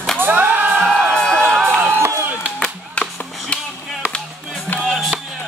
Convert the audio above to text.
Четкая попытка вообще.